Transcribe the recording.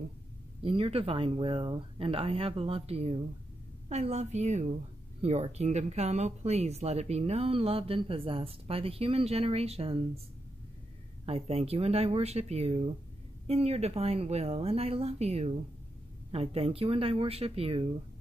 In your divine will, and I have loved you. I love you. Your kingdom come, oh please let it be known, loved, and possessed by the human generations. I thank you and I worship you in your divine will, and I love you. I thank you and I worship you.